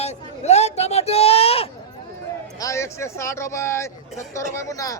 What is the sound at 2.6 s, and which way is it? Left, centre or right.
A man's voice, centre.